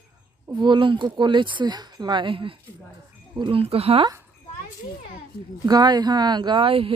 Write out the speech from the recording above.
वो लोगों को कॉलेज से लाए हैं। वो लोगों का, हाँ गाय, हाँ गाय है।